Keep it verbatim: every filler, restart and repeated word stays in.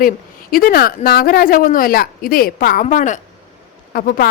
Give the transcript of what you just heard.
ഇത് നാഗരാജാവൊന്നുമല്ല, ഇതേ പാമ്പാണ്. അപ്പോൾ.